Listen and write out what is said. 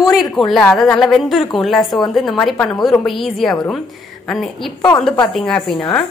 ஊறி இருக்கும்ல, அதாவது நல்லா வெந்து இருக்கும்ல. ஸோ வந்து இந்த மாதிரி பண்ணும்போது ரொம்ப ஈஸியாக வரும். அண்ட் இப்போ வந்து பார்த்தீங்க அப்படின்னா